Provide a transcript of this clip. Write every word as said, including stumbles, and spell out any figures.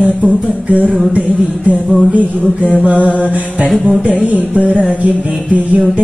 അബൂബക്കറുടെ വിധമൊളിയുഗമാ തലമുട ഇബ്രാഹിം നബിയുടെ.